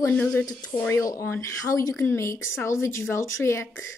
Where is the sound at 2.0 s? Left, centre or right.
Left.